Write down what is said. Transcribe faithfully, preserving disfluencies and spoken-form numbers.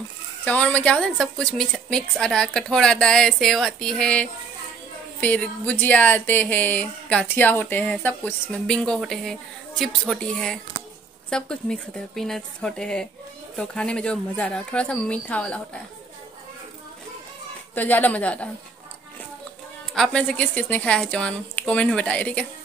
चवाणू में क्या होता है, सब कुछ मिक्स मिक्स आता है, कठोर आता है, सेव आती है, फिर भुजिया आते हैं, गाठिया होते हैं, सब कुछ इसमें, बिंगो होते हैं, चिप्स होती है, सब कुछ मिक्स होते हैं, पीनट्स होते हैं। तो खाने में जो मज़ा आता है, थोड़ा सा मीठा वाला होता है तो ज़्यादा मज़ा आता है। आप में से किस किस ने खाया है चवाणू, कमेंट में बताइए, ठीक है।